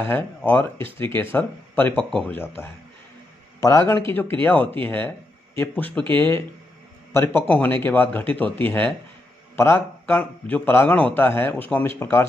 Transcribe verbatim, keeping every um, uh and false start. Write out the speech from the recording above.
है और स्त्री केसर परिपक्व हो जाता है। परागण की जो क्रिया होती है ये पुष्प के परिपक्व होने के बाद घटित होती है। परागण जो परागण होता है उसको हम इस प्रकार।